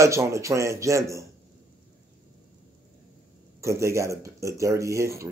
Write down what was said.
Touch on the transgender because they got a dirty history.